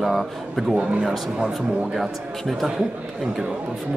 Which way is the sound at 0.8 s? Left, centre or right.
Right.